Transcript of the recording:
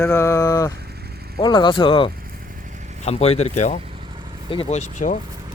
제가 올라가서 한번 보여드릴게요. 여기 보십시오.